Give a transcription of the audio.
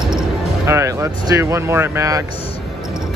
All right, let's do one more at max.